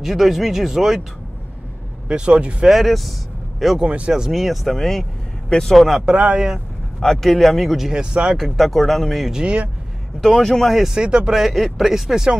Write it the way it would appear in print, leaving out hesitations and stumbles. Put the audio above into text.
De 2018, pessoal de férias, eu comecei as minhas também, pessoal na praia, aquele amigo de ressaca que tá acordando meio-dia. Então hoje uma receita especialmente.